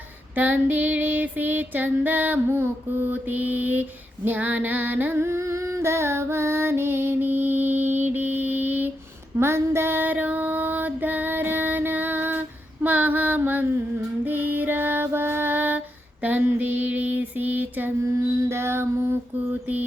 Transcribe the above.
ತಂದಿಳಿಸಿ ಚಂದ ಮುಕುತಿ ಜ್ಞಾನಾನಂದವನೇ ನೀಡಿ. ಮಂದರೋದ್ಧರನ ಮಹಾಮಂದಿರವ ತಂದಿಳಿಸಿ ಚಂದ ಮುಕುತಿ.